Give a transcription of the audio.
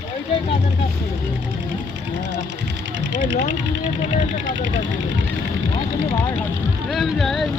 ওইটাই কাজের কাজ করেছে। ওই লঞ্চ নিয়ে চলে এসে কাজের কাজ করেছে। আমার জন্য ভালো। এই।